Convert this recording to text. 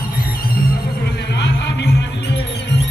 डोळ्याला आम्ही मांडले.